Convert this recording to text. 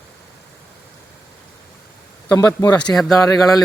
93 ರಾಷ್ಟ್ರೀಯ ಹೆದ್ದಾರಿಗಳಲ್ಲಿ.